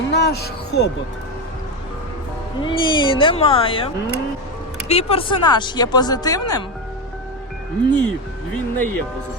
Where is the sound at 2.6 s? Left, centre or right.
Centre.